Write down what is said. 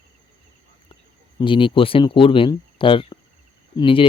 যিনি কোশ্চেন করবেন তার নিজের।